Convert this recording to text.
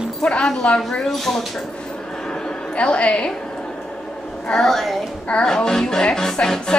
Put on La Roux Bulletproof. L A R L A R O U X.